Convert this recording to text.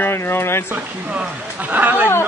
You're on your own, I like.